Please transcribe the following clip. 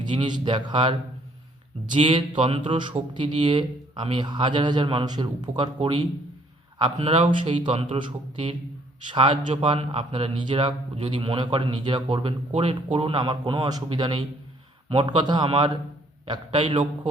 জিনিস দেখার, যে তন্ত্র শক্তি দিয়ে আমি হাজার হাজার মানুষের উপকার করি, আপনারাও সেই তন্ত্র শক্তির সাহায্য পান। আপনারা নিজেরা যদি মনে করেন নিজেরা করবেন, করুন, আমার কোনো অসুবিধা নেই। মোট কথা আমার একটাই লক্ষ্য।